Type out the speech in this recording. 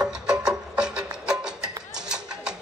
(no speech)